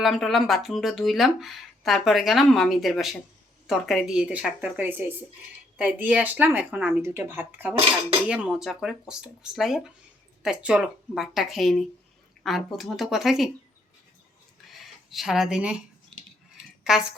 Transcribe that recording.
টলাম, বাথরুমটা ধুইলাম, তারপরে গেলাম মামিদের বাসায় তরকারি দিয়ে দিতে, শাক তরকারি চাইছে, তাই দিয়ে আসলাম। এখন আমি দুটো ভাত খাবো শাক দিয়ে মজা করে কষলাই কষলাইয়া। তাই চলো ভাতটা খেয়ে নিই। আর প্রথমত কথা কি, সারাদিনে কাজ।